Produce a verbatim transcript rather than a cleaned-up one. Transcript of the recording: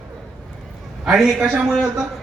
आणि हे कशामुळे होतं?